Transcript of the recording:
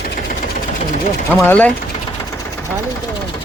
આમાં હલાય. હાલી તો.